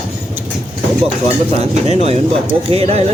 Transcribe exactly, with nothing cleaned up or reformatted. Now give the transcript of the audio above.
ผมบอกสอนภาษาอังกฤษให้หน่อย มันบอกโอเคได้เลย